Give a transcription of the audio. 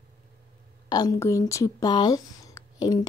I'm going to bath and